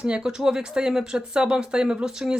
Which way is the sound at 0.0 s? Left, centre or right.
Centre.